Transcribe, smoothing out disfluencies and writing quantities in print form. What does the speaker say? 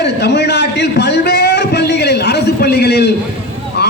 தமிழ்நாட்டில் பல்வேறு பள்ளிகளில், அரசு பள்ளிகளில்.